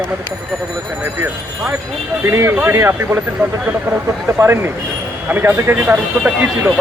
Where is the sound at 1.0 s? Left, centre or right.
Right.